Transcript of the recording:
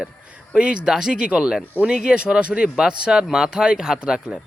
ওই দাসী কি করলেন, উনি গিয়ে সরাসরি বাদশার মাথায় হাত রাখলেন।